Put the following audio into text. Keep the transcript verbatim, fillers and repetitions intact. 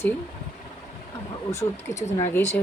আমার ওষুধ কিছুদিন আগেই শেষ।